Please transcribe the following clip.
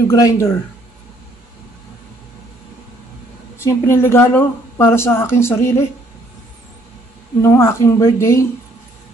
Grinder. Simpleng regalo para sa aking sarili nung aking birthday.